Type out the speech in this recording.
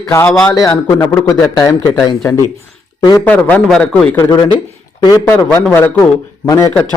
కావాలి అనుకున్నప్పుడు కొద్దిగా టైం కేటాయించండి. పేపర్ 1 వరకు ఇక్కడ చూడండి, పేపర్ 1 వరకు మన యొక్క.